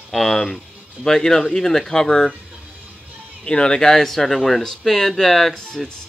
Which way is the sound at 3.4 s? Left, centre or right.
Left.